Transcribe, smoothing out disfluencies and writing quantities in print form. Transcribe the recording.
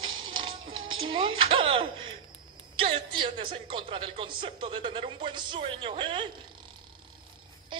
Timón. ¡Ah! ¿Qué tienes en contra del concepto de tener un buen sueño, eh?